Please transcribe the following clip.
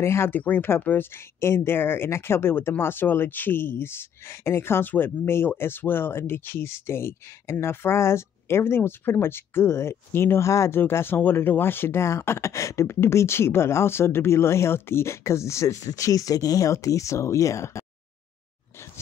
Didn't have the green peppers in there, and I kept it with the mozzarella cheese, and it comes with mayo as well and the cheesesteak and the fries. Everything was pretty much good. You know how I do, got some water to wash it down to be cheap, but also to be a little healthy, because the cheesesteak ain't healthy, so yeah.